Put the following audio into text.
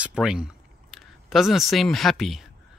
Spring. Doesn't seem happy.